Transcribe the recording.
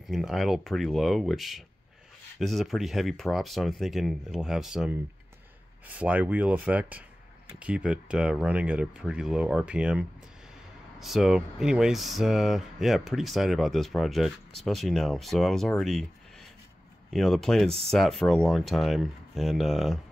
Can idle pretty low, which this is a pretty heavy prop, so I'm thinking it'll have some flywheel effect to keep it running at a pretty low RPM. So anyways, yeah, pretty excited about this project, especially now. So I was already, you know, the plane had sat for a long time, and